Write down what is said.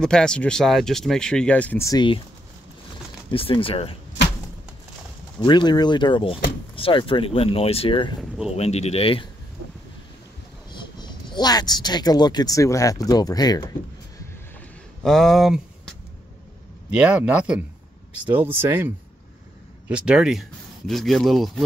The passenger side, just to make sure you guys can see. These things are really, really durable. Sorry for any wind noise here. A little windy today. Let's take a look and see what happens over here. Yeah, nothing. Still the same. Just dirty. Just get a little